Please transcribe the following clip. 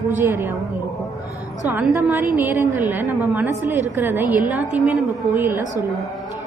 பூஜை அறையாகவும் இருக்கும். ஸோ அந்த மாதிரி நேரங்களில் நம்ம மனசில் இருக்கிறத எல்லாத்தையுமே நம்ம கோயிலில் சொல்லுவோம்.